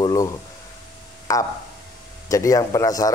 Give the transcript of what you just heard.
up. Jadi yang penasaran.